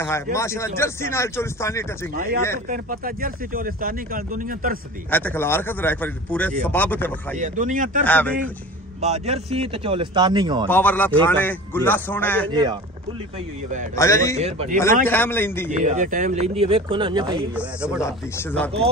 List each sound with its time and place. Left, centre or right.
0.0 s speech: centre
2.1 s speech: right
5.1 s speech: centre
7.3 s speech: right
8.0 s speech: centre
9.0 s speech: right
10.7 s speech: centre
13.9 s speech: centre
14.4 s speech: right
15.0 s speech: centre
15.7 s speech: right
17.6 s speech: centre
18.0 s speech: centre